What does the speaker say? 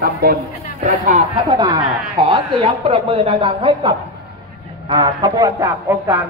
ตำบลประชาพัฒนาขอเสียงปรบมือดังๆให้กับ ขบวนจากองค์การ